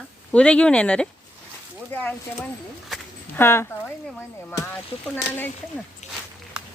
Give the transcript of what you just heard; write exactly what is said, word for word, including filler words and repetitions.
उद्या घेऊन येणार आहे. उद्या आणते म्हणली. हा. नाही म्हणे, मा चुकून आणायचं ना.